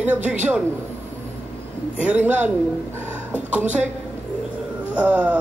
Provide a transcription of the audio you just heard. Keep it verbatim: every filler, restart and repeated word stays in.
Any objection? Hearing none. Comsec, uh,